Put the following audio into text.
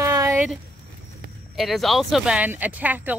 It has also been attacked a